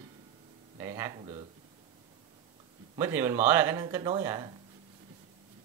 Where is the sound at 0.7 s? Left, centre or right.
Centre.